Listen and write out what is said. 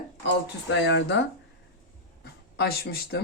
Alt üst ayarda açmıştım.